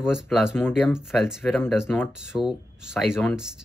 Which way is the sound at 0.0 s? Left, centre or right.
Centre.